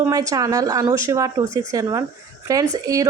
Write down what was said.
My channel Anushiva 26N1. Friends, ఈ